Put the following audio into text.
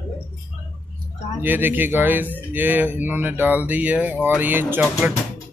ये देखिए गाइस, ये इन्होंने डाल दी है और ये चॉकलेट।